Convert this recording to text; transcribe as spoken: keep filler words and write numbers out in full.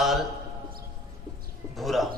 लाल, भूरा।